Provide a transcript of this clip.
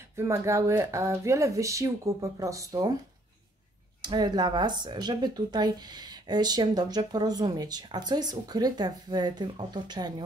Wymagały wiele wysiłku po prostu dla Was, żeby tutaj się dobrze porozumieć. A co jest ukryte w tym otoczeniu?